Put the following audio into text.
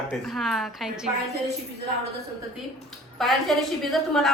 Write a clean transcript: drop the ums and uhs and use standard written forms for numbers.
हा, खायची. पायलच्या रेसिपी जर आवडत असेल तर ती पायलच्या रेसिपी जर तुम्हाला.